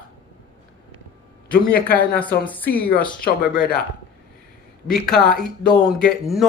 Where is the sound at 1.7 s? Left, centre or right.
Centre.